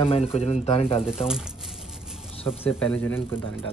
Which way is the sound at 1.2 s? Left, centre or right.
Centre.